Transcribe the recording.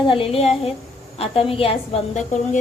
झालेली आहेत. आता मी गॅस बंद करून घेते.